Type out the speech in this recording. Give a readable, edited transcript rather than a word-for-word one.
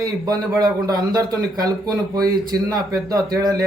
ఇబ్బంది పడకుండా అందరితో కలుపుకొని పోయి చిన్న పెద్ద తేడా.